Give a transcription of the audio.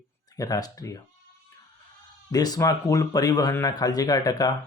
કે રાષ્ટ્રીય. દેશમાં કુલ પરિવહનના ખાલી જગ્યા ટકા.